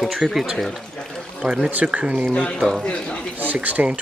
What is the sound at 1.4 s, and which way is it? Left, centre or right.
Speech, centre.